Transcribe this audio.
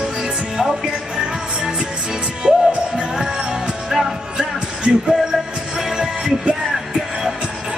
Okay. Woo! Now, you really, you bad girl.